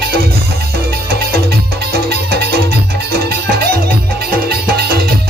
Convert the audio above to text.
(no speech)